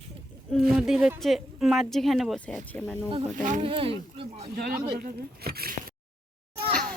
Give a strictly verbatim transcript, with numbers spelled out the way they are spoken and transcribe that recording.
নদীর হচ্ছে মাঝখানে বসে আছি আমরা নৌকোটা নিয়ে।